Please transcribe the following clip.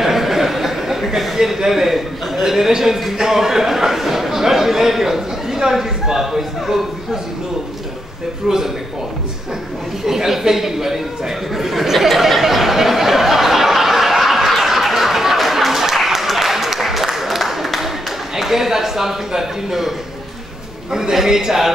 You can clearly tell the generations before, not millennials. You don't use PowerPoint because you know the pros and the cons. It can fail you at any time. I guess that's something that you the HR.